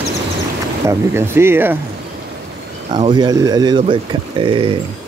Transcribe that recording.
As you can see here, I'm here a little bit.